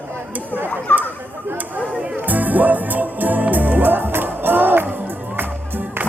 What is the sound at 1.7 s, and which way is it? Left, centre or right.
Music, right.